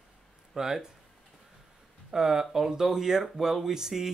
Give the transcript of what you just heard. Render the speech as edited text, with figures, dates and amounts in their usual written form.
Right? Although here, well, we see